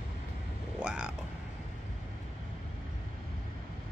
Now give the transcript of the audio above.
Wow.